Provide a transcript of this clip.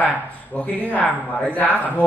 Và khi khách hàng mà đánh giá phản hồi.